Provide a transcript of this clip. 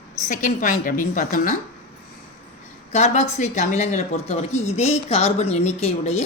second point அப்படின்னு பார்த்தோம்னா, carboxylic அமிலங்களை பொறுத்த வரைக்கும் இதே கார்பன் எண்ணிக்கையுடைய